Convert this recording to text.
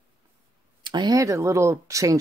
I had a little change.